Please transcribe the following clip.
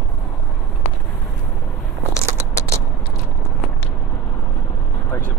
Takže